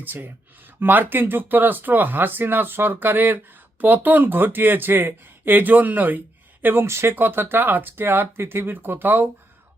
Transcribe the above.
মার্কিন যুক্তরাষ্ট্র হাসিনা সরকারের পতন ঘটিয়েছে এজন্যই, এবং সে কথাটা আজকে আর পৃথিবীর কোথাও